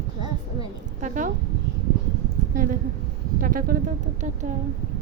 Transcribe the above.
তাকাও, এই দেখো, টাটা করে দাও তো, টাটা।